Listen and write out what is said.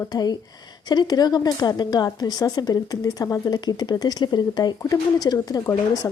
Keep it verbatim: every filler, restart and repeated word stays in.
అవుతాయి. శని తిరోగమనం కారణంగా ఆత్మవిశ్వాసం పెరుగుతుంది. సమాజంలో కీర్తి ప్రతిష్టలు పెరుగుతాయి. కుటుంబంలో జరుగుతున్న గొడవలు.